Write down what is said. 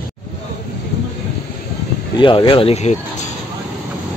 ये आ गया रानीखेत।